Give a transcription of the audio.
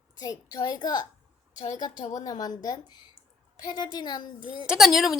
저희가 저번에 만든 페르디난드. 잠깐 여러분.